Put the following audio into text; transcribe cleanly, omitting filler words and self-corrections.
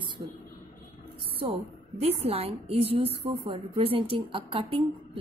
Useful. So this line is useful for representing a cutting.